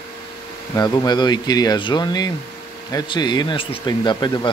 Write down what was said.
Να δούμε εδώ η κύρια ζώνη, έτσι, είναι στους 55 βαθμούς.